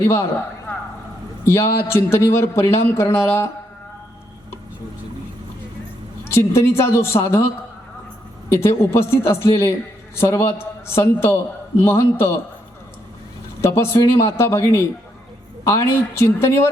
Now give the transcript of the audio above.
परिवार या चिंतनीवर परिणाम करणारा चिंतनीचा जो साधक, येथे उपस्थित असलेले सर्वच संत महंत, तपस्विनी माता भगिनी आणि चिंतनीवर.